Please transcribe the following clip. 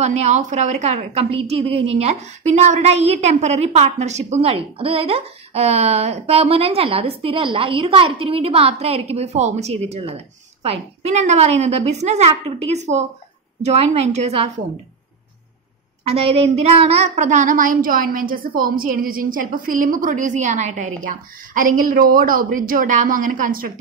വന്ന ആ ഓഫർ അവർ കംപ്ലീറ്റ് ചെയ്ത് കഴിഞ്ഞ് കഴിഞ്ഞാൽ പിന്നെ അവരുടെ ഈ ടെമ്പററി പാർട്ട്ണർഷിപ്പും കഴിയും. അതായത് പെർമനന്റ് അല്ല, അത് സ്ഥിരമല്ല, ഈ ഒരു കാര്യത്തിന് വേണ്ടി മാത്രമായിരിക്കും ഈ ഫോം ചെയ്തിട്ടുള്ളത്. ഫൈൻ. പിന്നെ എന്താ പറയുന്നത്? Business activities for joint ventures are formed. അതായത് എന്തിനാണ് പ്രധാനമായും joint ventures form ചെയ്യണമെന്ന് ചോദിച്ചു കഴിഞ്ഞാൽ ചിലപ്പോൾ ഫിലിം പ്രൊഡ്യൂസ് ചെയ്യാനായിട്ടായിരിക്കാം, അല്ലെങ്കിൽ റോഡോ ബ്രിഡ്ജോ ഡാമോ അങ്ങനെ കൺസ്ട്രക്ട്.